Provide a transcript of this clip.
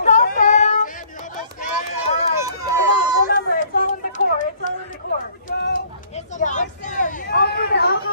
Go, Sam! All right, come on, remember, it's all in the core. It's all in the core. It's a Yeah. All for the